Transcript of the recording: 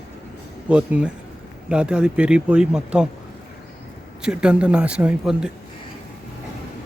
పోతుంది. లేకపోతే అది పెరిగిపోయి మొత్తం చెట్టు అంతా నాశనం అయిపోద్ది.